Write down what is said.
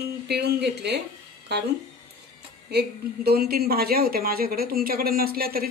पिळून घेतले काढून. एक 2-3 भाज्या होत्या माझ्याकडे, तुमच्याकडे नसल्या तरी.